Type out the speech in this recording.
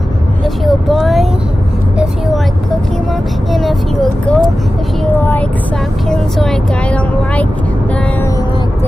If you're a boy, if you like Pokemon, and if you're a girl, if you like Shopkins like I don't like, but I only like.